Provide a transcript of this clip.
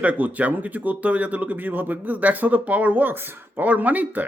এটা করছে, এমন কিছু করতে হবে যাতে লোকে বেশি ভয় পায়। That's how the power works. Power মানেই তাই।